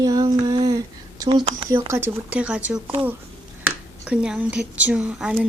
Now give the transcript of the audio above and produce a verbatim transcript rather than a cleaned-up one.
내용을 정확히 기억하지 못해가지고 그냥 대충 아는.